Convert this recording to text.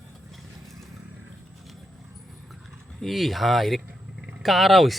ই high রে, কারা হইছে।